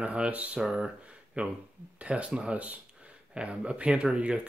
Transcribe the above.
A house or testing a house. A painter, you get